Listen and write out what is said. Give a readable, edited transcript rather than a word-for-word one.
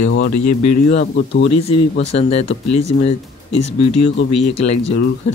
और ये वीडियो आपको थोड़ी सी भी पसंद है तो प्लीज़ मेरे इस वीडियो को भी एक लाइक ज़रूर कर।